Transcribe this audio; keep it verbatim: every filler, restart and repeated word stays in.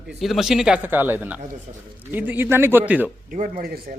ಇದು ಮಷೀನಿಗೆ ಹಾಕಕ್ಕಾಗಲ್ಲ ಇದನ್ನ. ಹೌದು ಸರ್, ಅದು. ಇದು ಇದು ನನಗೆ ಗೊತ್ತಿದು. ಡಿವೈಡ್ ಮಾಡಿದ್ದೀರಿ ಸರ್.